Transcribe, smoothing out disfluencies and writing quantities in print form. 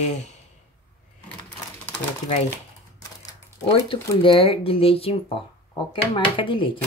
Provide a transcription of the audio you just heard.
Aqui vai 8 colheres de leite em pó. Qualquer marca de leite.